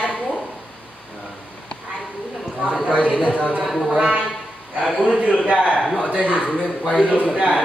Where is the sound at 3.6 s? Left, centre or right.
Centre.